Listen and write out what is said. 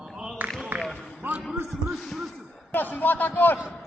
Bak burası. Burası. Bu atak gol.